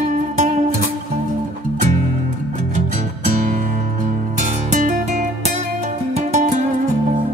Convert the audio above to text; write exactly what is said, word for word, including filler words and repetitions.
(no speech)